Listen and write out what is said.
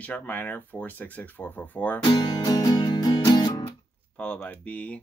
Sharp minor, 4 6 6 4 4 4, followed by B.